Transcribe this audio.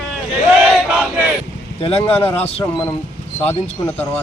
తెలంగాణ రాష్ట్రం మనం సాధించుకున్న తర్వాత.